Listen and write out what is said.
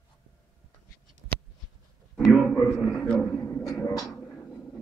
Your personal experience.